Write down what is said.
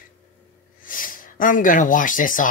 I'm gonna wash this off.